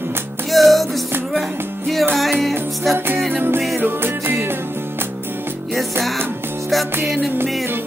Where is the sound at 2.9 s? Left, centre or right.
Right.